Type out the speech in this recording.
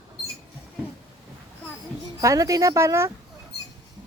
Paano, Tina? Paano?